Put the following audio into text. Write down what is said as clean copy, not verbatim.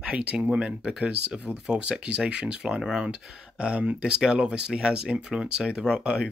hating women because of all the false accusations flying around. This girl obviously has influence over